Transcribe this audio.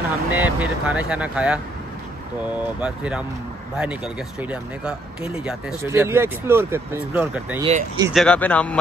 हमने फिर खाना शाना खाया, तो बस फिर हम बाहर निकल गए ऑस्ट्रेलिया। हमने कहा अकेले जाते हैं ऑस्ट्रेलिया, एक्सप्लोर करते हैं, एक्सप्लोर करते हैं। ये इस जगह पे ना हम।